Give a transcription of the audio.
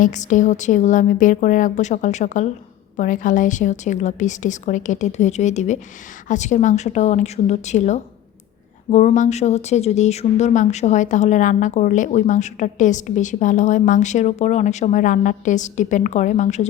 Next day হচ্ছে এগুলো আমি বের করে রাখবো সকাল সকাল, পরে খালা এসে হচ্ছে এগুলো পিস টিস করে কেটে ধুয়ে টুয়ে দিবে। আজকের মাংসটাও অনেক সুন্দর ছিল। গরুর মাংস হচ্ছে যদি সুন্দর মাংস হয় তাহলে রান্না করলে ওই মাংসটার টেস্ট বেশি ভালো হয়। মাংসের উপরও অনেক সময় রান্নার টেস্ট ডিপেন্ড করে। মাংস।